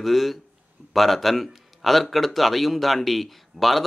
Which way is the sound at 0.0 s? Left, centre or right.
Centre.